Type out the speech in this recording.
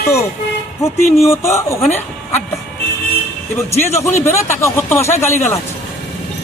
তো প্রতিনিয়ত ওখানে আড্ডা, এবং যে যখনই বেরোয় তাকে অকথ্য ভাষায় গালিগালাজ।